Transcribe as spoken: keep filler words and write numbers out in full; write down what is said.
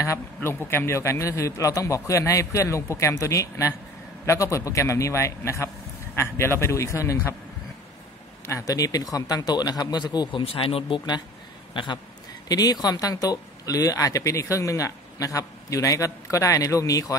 นะครับ ลงโปรแกรมเดียวกันก็คือเราต้องบอกเพื่อนให้เพื่อนลงโปรแกรมตัวนี้นะ แล้วก็เปิดโปรแกรมแบบนี้ไว้นะครับ อ่ะเดี๋ยวเราไปดูอีกเครื่องหนึ่งครับ อ่ะตัวนี้เป็นคอมตั้งโต๊ะนะครับ เมื่อสักครู่ผมใช้โน้ตบุ๊กนะ นะครับ ทีนี้คอมตั้งโต๊ะหรืออาจจะเป็นอีกเครื่องนึงอ่ะนะครับ อยู่ไหนก็ก็ได้ในโลกนี้ขอ